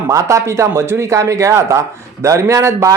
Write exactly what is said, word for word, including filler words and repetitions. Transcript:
માતા પિતા મજૂરી કામે ગયા હતા. દરમિયાન જ.